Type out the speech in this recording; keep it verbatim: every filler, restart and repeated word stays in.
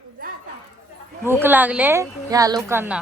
भूक लागले या लोकांना.